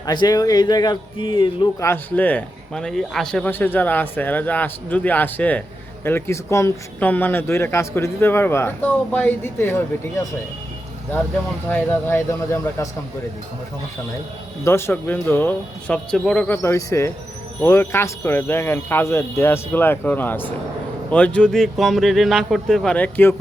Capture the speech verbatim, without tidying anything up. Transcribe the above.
আচ্ছা, এই জায়গার কি লোক আসলে, মানে এই আশেপাশে যারা আছে এরা যা আস- যদি আসে তাহলে কিছু কম টম মানে দইরা কাজ করে দিতে পারবা? তো ভাই দিতেই হবে, ঠিক আছে। যার যেমন চাহিদা, চাহিদা অনুযায়ী আমরা কাজ কাম করে দিই, কোনো সমস্যা নাই। দর্শক বিন্দু, সবচেয়ে বড় কথা হইছে ও কাজ করে দেখেন কাজের ড্রেসগুলো এখনো আছে। ও যদি কম রেটে না করতে পারে কেউ।